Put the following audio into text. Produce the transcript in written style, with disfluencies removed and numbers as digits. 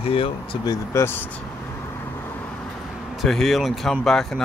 Heal, to be the best, to heal and come back and